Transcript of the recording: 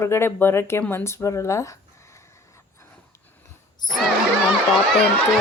ಹೊರಗಡೆ ಬರೋಕ್ಕೆ ಮನ್ಸು ಬರೋಲ್ಲ. ಸೊ ನಮ್ಮ ಪಾಪ ಅಂತೂ.